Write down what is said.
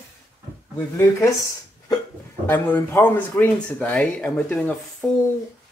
With Lucas, and we're in Palmer's Green today, and we're doing a full